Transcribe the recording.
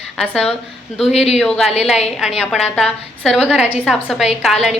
असं दुहेरी योग आलेला आहे. आणि आपण आता सर्व घराची साफसफाई काल आणि